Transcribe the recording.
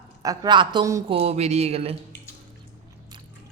একটা আতঙ্ক বেরিয়ে গেলে।